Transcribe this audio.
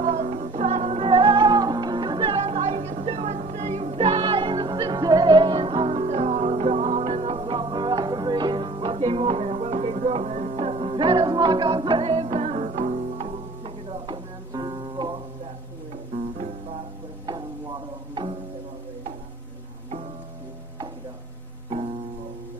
Us to try to live. You live it all you can do it till you die in the city. And until gone and the love for us to breathe. We'll keep moving, we'll keep grooving. Except the head mark our grave. And 1, 2, pick it up, and then 2, 4, that's away. 3, 5, 6, and water. We can our way faster now. 1, 2, pick it up. 3, 4.